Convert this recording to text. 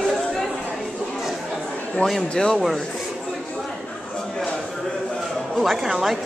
William Dilworth. Oh, I kind of like